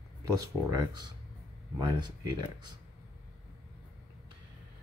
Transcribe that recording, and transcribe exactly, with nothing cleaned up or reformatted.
plus four x minus eight x.